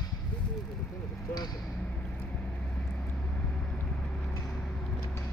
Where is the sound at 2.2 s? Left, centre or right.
Centre.